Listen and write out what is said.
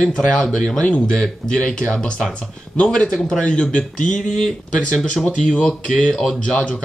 Ben tre alberi a mani nude, direi che è abbastanza. Non vedete comprare gli obiettivi per il semplice motivo che ho già giocato.